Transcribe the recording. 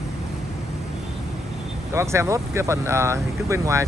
Các bác xem nốt cái phần hình thức bên ngoài.